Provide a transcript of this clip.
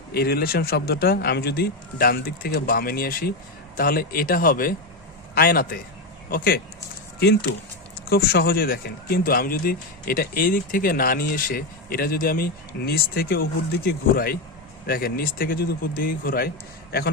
এই রিলেশন শব্দটা আমি যদি ডান দিক থেকে বামে নিয়ে আসি, তাহলে এটা হবে আয়নাতে। ওকে, কিন্তু খুব সহজে দেখেন, কিন্তু আমি যদি এটা এই দিক থেকে না নিয়ে এসে এটা যদি আমি নিচ থেকে উপর দিকে ঘোরাই, দেখেন নিচ থেকে যদি উপর দিকে ঘোরাই, এখন।